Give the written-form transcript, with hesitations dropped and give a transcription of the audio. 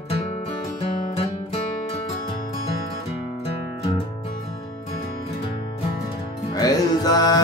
As I